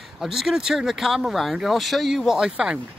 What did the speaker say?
I'm just going to turn the camera around and I'll show you what I found.